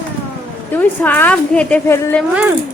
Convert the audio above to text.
তুমি সব ঘেটে ফেললে মা।